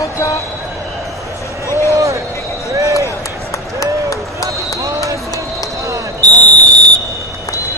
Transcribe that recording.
Top. 4, 3, 2, 1, time.